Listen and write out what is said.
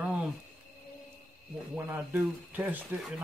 On when I do test it, and